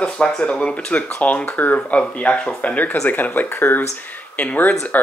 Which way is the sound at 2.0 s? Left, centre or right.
Left.